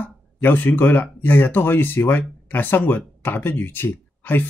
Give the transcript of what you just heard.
有選舉啦，日日都可以示威，但係生活大不如前，係。